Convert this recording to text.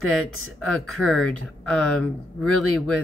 that occurred really